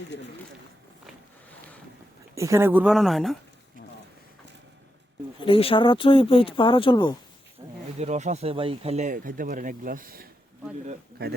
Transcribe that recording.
এখানে গুড় বানানো হয় না? এটা কি সারা রাত্র এই পাহারা চলবো? এই যে রস আছে ভাই, খাইলে খাইতে পারেন এক গ্লাস। খাইতে।